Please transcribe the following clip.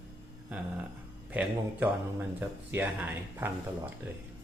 แผงวงจรของมันจะเสียหายพังตลอดเลย